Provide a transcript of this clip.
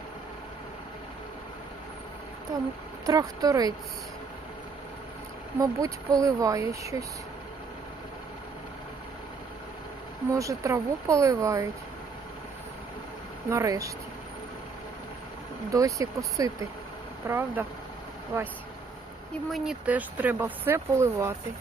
Там тракторець, мабуть, поливає щось. Може, траву поливають? Нарешті. Досі косити, правда, Вась? І мені теж треба все поливати.